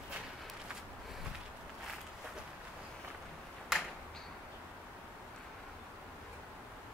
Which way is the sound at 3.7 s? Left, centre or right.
Centre.